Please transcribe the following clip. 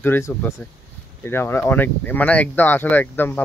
ধরেই চলতেছে। এটা আমার অনেক মানে একদম আসলে একদম।